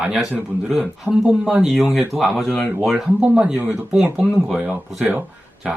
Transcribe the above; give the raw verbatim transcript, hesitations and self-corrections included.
많이 하시는 분들은 한 번만 이용해도, 아마존을 월 한 번만 이용해도 뽕을 뽑는 거예요. 보세요. 자,